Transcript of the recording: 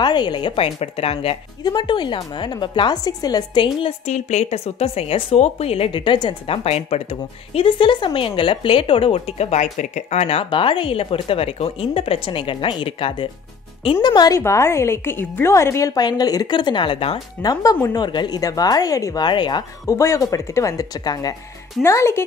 வாழை இலையை பயன்படுத்துறாங்க. இது மட்டும் இல்லாம நம்ம பிளாஸ்டிக்ஸ் இல்ல ஸ்டெயின்லெஸ் ஸ்டீல் பிளேட்டை சுத்தம் செய்ய சோப்பு இல்ல டிட்டர்ஜென்ட்ஸ் தான் பயன்படுத்துவோம். இது சில சமயங்களில் பிளேட்டோட ஒட்டிக்க வாய்ப்பு இருக்கு. ஆனா வாழை இலை பொறுத்த வரைக்கும் இந்த பிரச்சனைகள்லாம் இருக்காது. இந்த மாதிரி வாழை இலைக்கு இவ்வளோ அறிவியல் பயன்கள் இருக்கிறதுனால தான் நம்ம முன்னோர்கள் இதை வாழையடி வாழையா உபயோகப்படுத்திட்டு வந்துட்டு இருக்காங்க. நாளைக்கு.